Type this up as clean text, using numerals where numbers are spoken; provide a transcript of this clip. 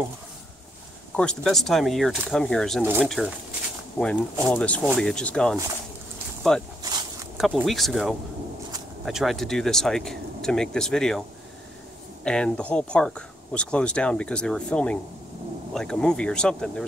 Of course, the best time of year to come here is in the winter when all this foliage is gone. But a couple of weeks ago, I tried to do this hike to make this video, and the whole park was closed down because they were filming like a movie or something.